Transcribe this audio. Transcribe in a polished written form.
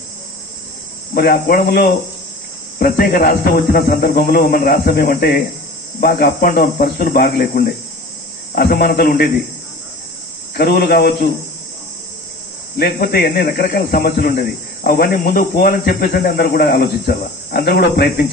మరి ఆ కోణంలో ప్రత్యేక రాష్ట్రం వచ్చిన సందర్భంలో మన రాష్ట్రం ఏమంటే బాగా up and down పరిస్థితులు బాగా లేకుండే, అసమానతలు ఉండేది, కరువులు కావచ్చు, లేకపోతే అన్ని రకరకాల సమస్యలు ఉండేది. అవన్నీ ముందుకు పోవాలని చెప్పేసి అంటే అందరూ కూడా ఆలోచించాలా, అందరూ కూడా ప్రయత్నించారు.